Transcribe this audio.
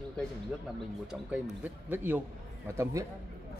Cây trồng nước là mình một trong cây mình rất rất yêu và tâm huyết.